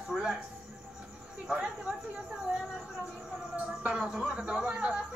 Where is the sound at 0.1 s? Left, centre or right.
Centre.